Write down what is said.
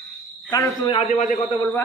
কেন তুমি আজে বাজে কথা বলবা?